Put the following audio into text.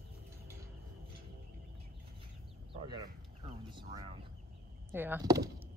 Probably gotta curve this around. Yeah.